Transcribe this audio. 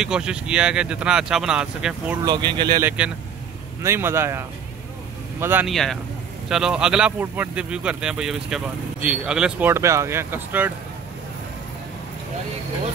कोशिश किया है कि जितना अच्छा बना सके फूड ब्लॉगिंग के लिए, लेकिन नहीं मज़ा आया, मज़ा नहीं आया। चलो अगला food point review करते हैं भैया इसके बाद। जी अगले स्पॉट पे आ गए हैं कस्टर्ड।